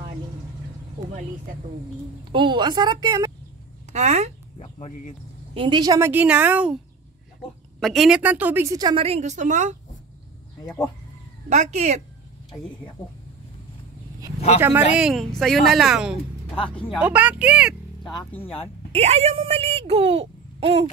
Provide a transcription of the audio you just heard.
Umalis sa tubig. Oo, ang sarap kaya. Ha? Yak malilig. Hindi siya maginaw. Mag-init ng tubig si Chamaring. Gusto mo? Ay ako. Bakit? Ay ako. Si Chamaring, sa'yo na lang. Sa akin yan. O bakit? Sa akin yan. Eh, ayaw mo maligo. Oh.